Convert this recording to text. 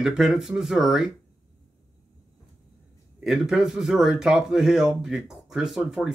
Independence, Missouri. Independence, Missouri, top of the hill, Chrysler.